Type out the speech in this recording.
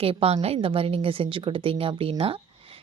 கேட்பாங்க இந்த மாதிரி நீங்கள் செஞ்சு கொடுத்தீங்க அப்படின்னா.